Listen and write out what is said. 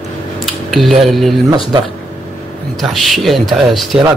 المصدر نتاع استيراد.